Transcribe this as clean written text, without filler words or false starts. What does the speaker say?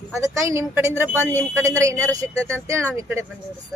ಅದಕ್ಕಾಗಿ ನಿಮ್ ಕಡೆಯಿಂದ ಬಂದ್ ನಿಮ್ ಕಡೆಯಿಂದ ಏನಾರ ಸಿಗ್ತೈತೆ ಅಂತೇಳಿ ನಾವ್ ಈ ಕಡೆ ಬಂದೇವ್ರಿ ಸರ್.